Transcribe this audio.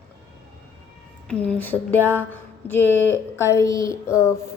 सध्या जे काही.